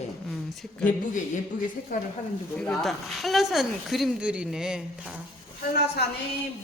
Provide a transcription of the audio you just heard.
색깔. 예쁘게 예쁘게 색깔을 하는지 몰라. 이거 다 한라산 그림들이네 다. 한라산에.